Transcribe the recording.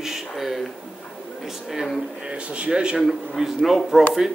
It's an association with no profit.